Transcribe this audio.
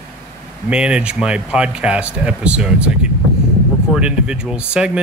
manage my podcast episodes. I could record individual segments.